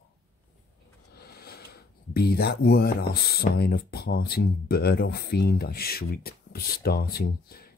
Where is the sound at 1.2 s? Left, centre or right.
Left.